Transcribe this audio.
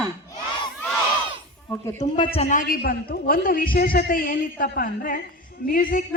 Okay, ತುಂಬಾ ಚೆನ್ನಾಗಿ ಬಂತು. ಒಂದು ವಿಶೇಷತೆ ಏನಿತ್ತಪ್ಪ ಅಂದ್ರೆ ಮ್ಯೂಸಿಕ್.